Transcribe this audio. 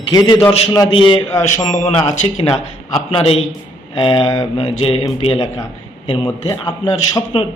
গেদে দর্শনা দিয়ে সম্ভাবনা আছে কিনা আপনার এই যে এমপি এলাকা এর মধ্যে আপনার স্বপ্ন?